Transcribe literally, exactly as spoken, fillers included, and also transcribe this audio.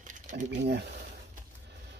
Dia punya.